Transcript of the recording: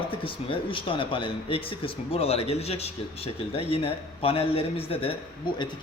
Artı kısmı ve 3 tane panelin eksi kısmı buralara gelecek şekilde yine panellerimizde de bu etiket.